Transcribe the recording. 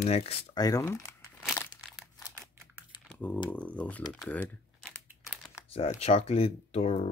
Next item. Ooh, those look good. It's a chocolate